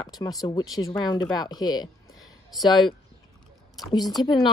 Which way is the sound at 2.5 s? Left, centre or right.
Centre.